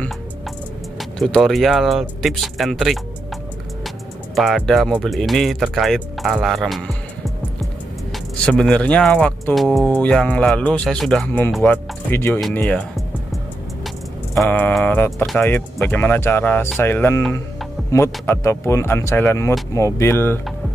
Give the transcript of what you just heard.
Tutorial tips and trick pada mobil ini terkait alarm. Sebenarnya waktu yang lalu saya sudah membuat video ini ya, terkait bagaimana cara silent mode ataupun unsilent mode mobil.